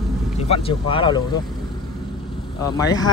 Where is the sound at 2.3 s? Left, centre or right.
Centre.